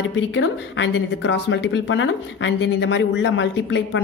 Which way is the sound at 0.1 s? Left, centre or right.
Left.